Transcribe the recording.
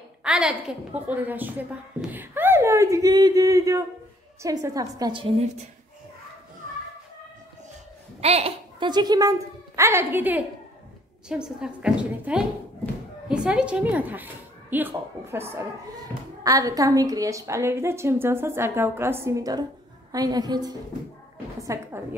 ალადგე, უყურე რა შვება. ალადგე დედო. ჩემს ოთახს გაჩვენებთ. დაჯექი მანდ. ალადგე დე. ჩემს ოთახს გაჩვენებთ, აი. ეს არის ჩემი ოთახი. იყო უფრო სწორედ. არ გამიკრია შპალერი და ჩემ ძელსაც არ გაუკრავს, იმიტომ რომ აი ნახეთ, ასაკრავია.